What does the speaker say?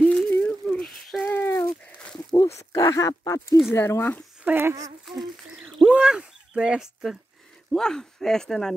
Deus do céu! Os carrapatos fizeram uma festa. Uma festa. Uma festa na